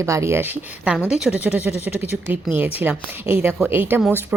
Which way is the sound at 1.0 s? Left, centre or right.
Centre.